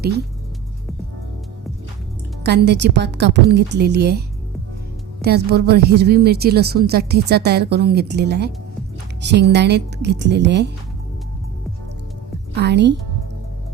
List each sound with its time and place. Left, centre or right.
2.4 s a woman's voice: right
5.2 s a woman's voice: right
12.5 s a woman's voice: right